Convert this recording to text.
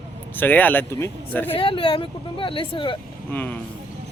सगळे आलात तुम्ही घरचे? सगळे आलोय आम्ही, कुटुंब आले सगळं. हम्म.